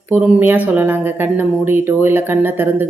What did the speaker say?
பொறுமையாக சொல்லலாங்க. கண்ணை மூடிட்டோ இல்லை கண்ணை திறந்து.